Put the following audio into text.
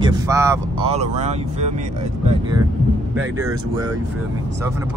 Get 5 all around, you feel me? It's back there as well, you feel me? So I'm finna pull